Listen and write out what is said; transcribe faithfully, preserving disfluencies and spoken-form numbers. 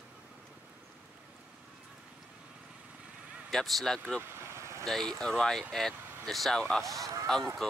Capsula Group, they arrive at the south of Angkor.